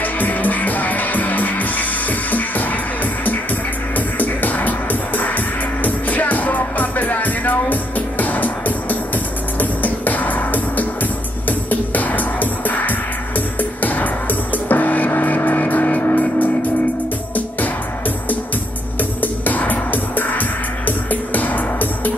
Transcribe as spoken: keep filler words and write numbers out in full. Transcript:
Shut up Babylon, you know.